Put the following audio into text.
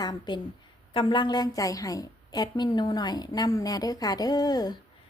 ามเป็นกำลังแรงใจให้แอดมินหนูหน่อยนำแน่เด้อค่ะเด้อ